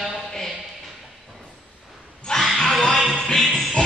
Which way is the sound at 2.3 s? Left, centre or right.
Left.